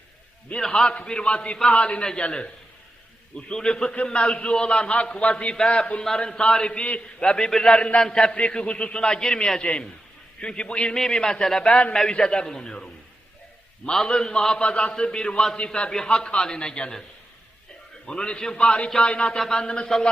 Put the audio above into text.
Bir hak, bir vazife haline gelir. Usulü fıkhın mevzu olan hak, vazife, bunların tarifi ve birbirlerinden tefriki hususuna girmeyeceğim. Çünkü bu ilmi bir mesele, ben mevizede bulunuyorum. Malın muhafazası bir vazife, bir hak haline gelir. Bunun için Fahri Kainat Efendimiz sallallahu